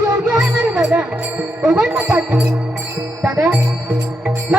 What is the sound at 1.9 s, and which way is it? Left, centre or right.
Speech, right.